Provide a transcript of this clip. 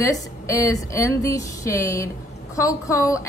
This is in the shade Cocoa.